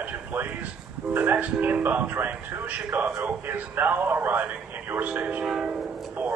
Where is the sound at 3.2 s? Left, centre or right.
Right.